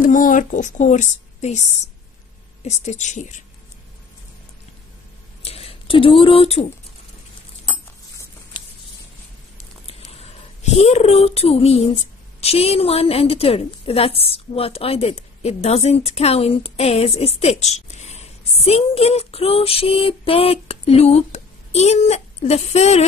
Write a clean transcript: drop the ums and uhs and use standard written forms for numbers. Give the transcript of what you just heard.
Mark, of course, this stitch here. To do row 2. Here row 2 means chain 1 and turn. That's what I did. It doesn't count as a stitch. Single crochet back loop in the first.